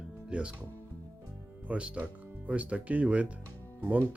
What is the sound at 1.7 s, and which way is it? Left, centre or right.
Speech, centre.